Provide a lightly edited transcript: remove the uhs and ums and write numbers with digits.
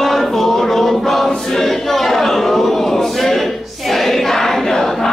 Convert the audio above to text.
福如公狮，又如母狮，谁敢惹？